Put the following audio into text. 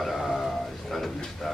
Para estar en esta.